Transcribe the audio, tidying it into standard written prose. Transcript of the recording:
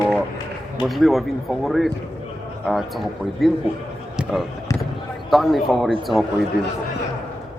Можливо, він фаворит цього поєдинку, тотальний фаворит цього поєдинку.